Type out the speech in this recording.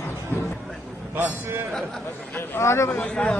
आ जाओ।